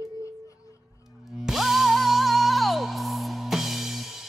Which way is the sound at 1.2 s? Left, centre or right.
Centre.